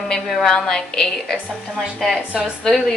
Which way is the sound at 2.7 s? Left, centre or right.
Centre.